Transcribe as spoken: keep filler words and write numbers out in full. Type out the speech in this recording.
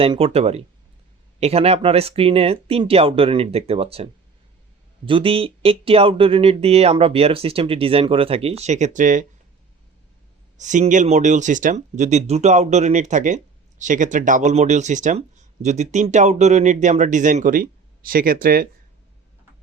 করতে পারি। এখানে আপনারা স্ক্রিনে তিনটি আউটডোর ইউনিট দেখতে পাচ্ছেন। যদি একটি আউটডোর ইউনিট দিয়ে আমরা ভিআরএফ সিস্টেমটি ডিজাইন করে থাকি, সেক্ষেত্রে single module system. যদি দুটো আউটডোর ইউনিট থাকে, সেক্ষেত্রে double module system. যদি তিনটা আউটডোর ইউনিট দিয়ে আমরা ডিজাইন করি, সেক্ষেত্রে।